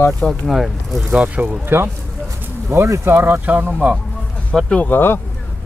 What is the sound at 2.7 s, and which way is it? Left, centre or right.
Speech, right.